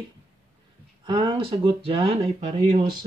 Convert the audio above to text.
Ang sagot dyan ay pareho sa